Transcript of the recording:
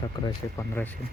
1100, 1500.